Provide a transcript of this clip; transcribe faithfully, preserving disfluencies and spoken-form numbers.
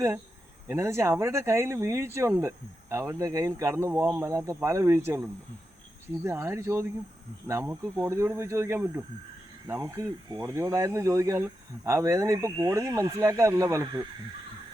എന്നാന്ന് വെച്ചാൽ അവരുടെ കയ്യിൽ വീഴ്ചയുണ്ട്, അവരുടെ കയ്യിൽ കടന്നു പോകാൻ മേലാത്ത പല വീഴ്ചകളുണ്ട്. പക്ഷെ ഇത് ആര് ചോദിക്കും? നമുക്ക് കോടതിയോട് പോയി ചോദിക്കാൻ പറ്റും? നമുക്ക് കോടതിയോടായിരുന്നു ചോദിക്കാനുള്ളത്. ആ വേദന ഇപ്പോൾ കോടതി മനസ്സിലാക്കാറില്ല പലപ്പോഴും.